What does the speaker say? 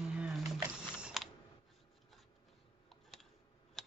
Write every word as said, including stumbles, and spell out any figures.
And